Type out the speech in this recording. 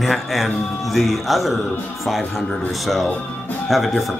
And the other 500 or so have a different